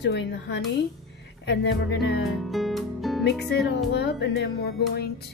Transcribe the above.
Doing the honey, and then we're gonna mix it all up, and then we're going